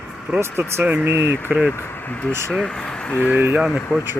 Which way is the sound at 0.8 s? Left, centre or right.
Right.